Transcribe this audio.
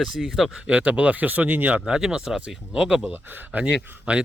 Их там, это была в Херсоне не одна демонстрация, их много было. Они